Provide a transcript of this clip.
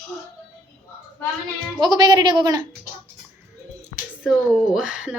ಹೋಗು, ಬೇಗ ರೆಡಿಯಾಗಿ ಹೋಗೋಣ. ಸೊ.